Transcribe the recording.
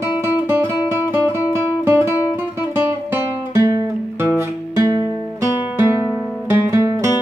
(no speech)